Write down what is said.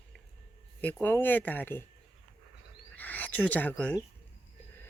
이 꽁의 다리 아주 작은.